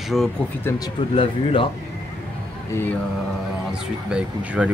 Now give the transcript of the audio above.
Je profite un petit peu de la vue là. Et ensuite, bah écoute, je vais aller